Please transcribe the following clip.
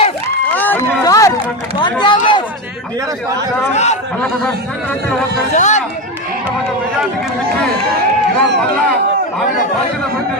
మళ్ళొకసారి చేతులెత్తి నమస్కరిస్తున్నా. ఇంత పెద్ద మెజార్టీ గెలిపించి ఈరోజు మళ్ళా ఆమె బాధ్యత పెట్టి.